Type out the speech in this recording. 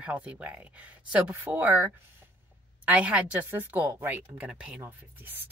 Healthy way. So before, I had just this goal, right? I'm going to paint all 50